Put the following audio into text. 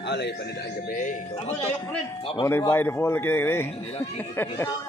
Alay panidaan gabi. Mo na buy the full kini.